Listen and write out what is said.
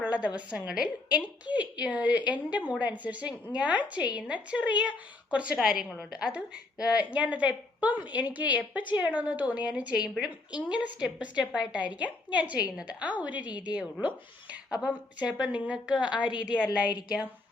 ഉള്ള ദിവസങ്ങളിൽ എനിക്ക് എന്റെ മൂഡനുസരിച്ച് ഞാൻ ചെയ്യുന്ന ചെറിയ കുറച്ച് കാര്യങ്ങളുണ്ട്. അത് ഞാനത് എപ്പം എനിക്ക് എപ്പം ചെയ്യണമെന്ന് തോന്നിയാലും ചെയ്യുമ്പോഴും ഇങ്ങനെ സ്റ്റെപ്പ് സ്റ്റെപ്പായിട്ടായിരിക്കാം ഞാൻ ചെയ്യുന്നത്. ആ ഒരു രീതിയേ ഉള്ളൂ. അപ്പം ചിലപ്പം നിങ്ങൾക്ക് ആ രീതി അല്ലായിരിക്കാം.